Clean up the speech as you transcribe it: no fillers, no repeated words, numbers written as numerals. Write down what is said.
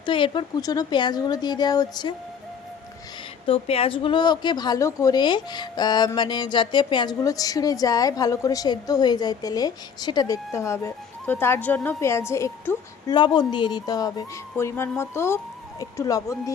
তো এরপর কুচনো পেঁয়াজগুলো দিয়ে দেওয়া হচ্ছে। তো পেঁয়াজগুলোকে ভালো করে মানে যাতে পেঁয়াজগুলো ছিঁড়ে যায়, ভালো করে সেদ্ধ হয়ে যায় তেলে, সেটা দেখতে হবে। তো তার জন্য পেঁয়াজে একটু লবণ দিয়ে দিতে হবে, পরিমাণ মতো একটু লবণ দিয়ে।